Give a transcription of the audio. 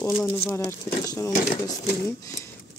Olanı var arkadaşlar. Onu da göstereyim.